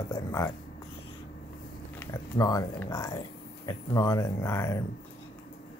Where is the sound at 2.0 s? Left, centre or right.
Centre.